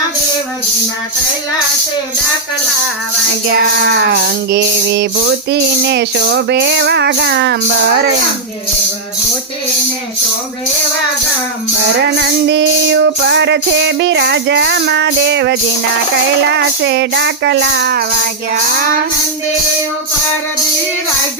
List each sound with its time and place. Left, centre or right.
3.5 s music: right
12.5 s music: right